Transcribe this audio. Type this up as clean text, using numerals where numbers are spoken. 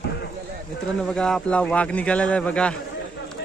मित्रांनो, बघा, आपला वाघ निघालेला आहे बघा.